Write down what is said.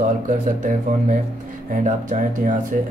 Solve कर सकते हैं फ़ोन में। एंड आप चाहें तो यहाँ से।